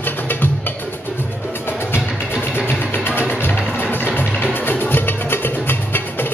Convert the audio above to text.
(no speech)